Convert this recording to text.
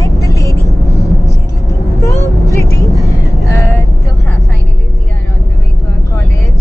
The lady, she's looking so pretty. তো হ্যাঁ, finally we are on the way to our college.